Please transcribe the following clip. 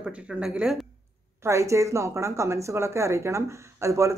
ഇഷ്ടപ്പെട്ടിട്ടുണ്ടെങ്കിൽ ട്രൈ ചെയ്ത് നോക്കണം, കമൻസുകളൊക്കെ അറിയിക്കണം. അതുപോലെ.